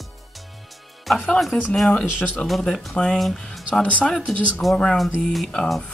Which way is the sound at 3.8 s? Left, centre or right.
Left.